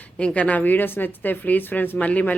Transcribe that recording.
ఇంకా నా వీడియోస్ నచ్చితే ప్లీజ్ ఫ్రెండ్స్ మళ్ళీ మళ్ళీ.